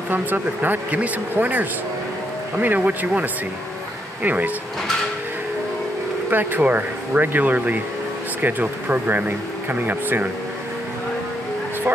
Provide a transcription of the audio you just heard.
Thumbs up. If not, give me some pointers. Let me know what you want to see. Anyways, back to our regularly scheduled programming coming up soon. As far